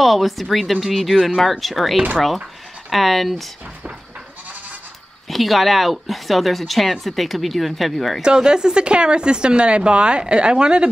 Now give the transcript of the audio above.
Goal was to breed them to be due in March or April, and he got out, so there's a chance that they could be due in February. So this is the camera system that I bought. I wanted a